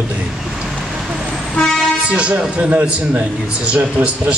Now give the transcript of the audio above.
Людей. Ці жертви неоціненні, ці жертви страшні.